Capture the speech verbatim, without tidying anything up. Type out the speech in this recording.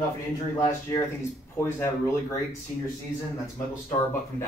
Off an injury last year, I think he's poised to have a really great senior season. That's Michael Starbuck from